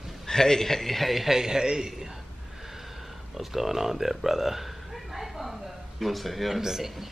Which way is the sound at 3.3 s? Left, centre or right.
Centre.